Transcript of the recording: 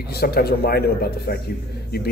You sometimes remind them about the fact you beat